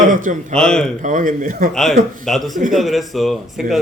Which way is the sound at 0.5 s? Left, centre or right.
Centre.